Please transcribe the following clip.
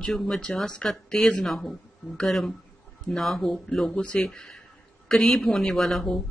जो मजाज का तेज ना हो, गर्म ना हो, लोगों से करीब होने वाला हो।